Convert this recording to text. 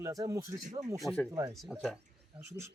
আছে, মুসরি ছিল, মুসরি তোলা হয়েছে। আচ্ছা। এখন শুধু।